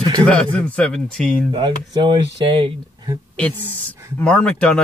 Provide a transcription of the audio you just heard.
2017. I'm so ashamed. It's Martin McDonagh.